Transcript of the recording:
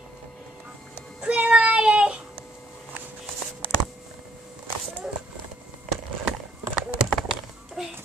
Quit.